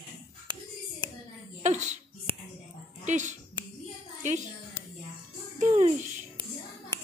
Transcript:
Tush. Tush. Tush. Tush.